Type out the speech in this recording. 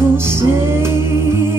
Say.